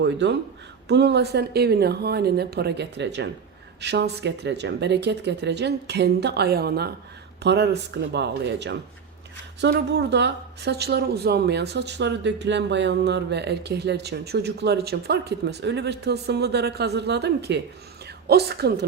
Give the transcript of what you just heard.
Koydum. Bununla sen evine, hanene para getireceksin. Şans getireceksin, bereket getireceksin. Kendi ayağına para rızkını bağlayacaksın. Sonra burada saçları uzanmayan, saçları dökülen bayanlar ve erkekler için, çocuklar için fark etmez. Öyle bir tılsımlı darak hazırladım ki o sıkıntını